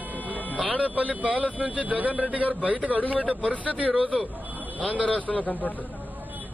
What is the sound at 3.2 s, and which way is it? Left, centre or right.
Speech, centre.